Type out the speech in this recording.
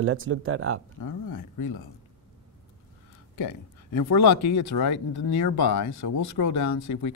Let's look that up. All right, reload. Okay, and if we're lucky, it's right nearby, so we'll scroll down and see if we